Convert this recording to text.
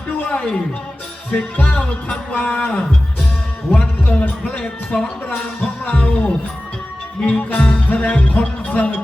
ด้วย 19 ธันวา วันเกิดพระเอกศรรามของเรา มีการแสดงคอนเสิร์ต